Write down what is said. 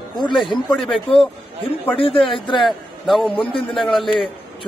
ಕೂಡಲೇ ಹಿಂಪಡಿಬೇಕು. ಹಿಂಪಡಿದೇ ಇದ್ರೆ ನಾವು ಮುಂದಿನ ದಿನಗಳಲ್ಲಿ.